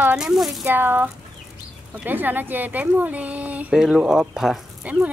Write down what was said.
Nên mua đi chào. Bé giờ nó chơi bé mua đi. Bé lu ốp hả? Bé mua.